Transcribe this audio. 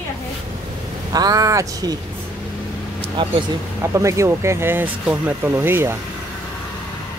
Ah, chit. Ah, pues sí. Ah, pues me equivoqué, es cosmetología.